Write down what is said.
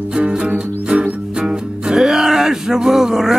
Я раньше был дурак.